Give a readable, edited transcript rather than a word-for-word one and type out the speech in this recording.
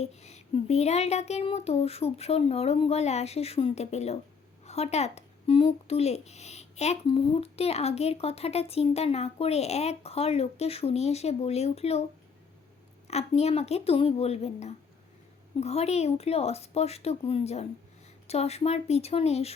বেড়াল ডাকের মতো শুভ্র নরম গলা সে শুনতে পেল। হঠাৎ মুখ তুলে এক মুহূর্তের আগের কথাটা চিন্তা না করে এক ঘর লোককে শুনিয়ে সে বলে উঠল, আপনি আমাকে তুমি বলবেন না। ঘরে উঠল অস্পষ্ট গুঞ্জন। চশমার পিছনে।